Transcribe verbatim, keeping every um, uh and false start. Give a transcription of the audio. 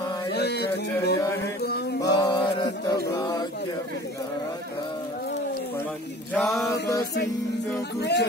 Jaya He Bharat Bhagya Vidhata. Punjab Sindhu Gujarat.